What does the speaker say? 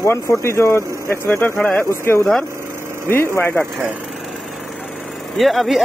140 जो एक्सकेवेटर खड़ा है उसके उधर भी वायडक्ट है। ये अभी।